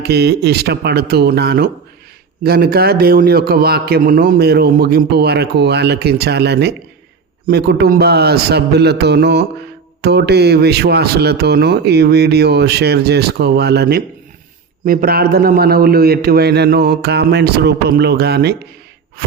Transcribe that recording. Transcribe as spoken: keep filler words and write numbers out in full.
ఇష్టపడుతూ ఉన్నాను. గనుక దేవుని యొక్క వాక్యమును మీరు ముగింపు వరకు ఆలకించాలని, మీ కుటుంబ సభ్యులతోనూ తోటి విశ్వాసులతోనూ ఈ వీడియో షేర్ చేసుకోవాలని, మీ ప్రార్థన మనవులు ఎటువైనను కామెంట్స్ రూపంలో కానీ.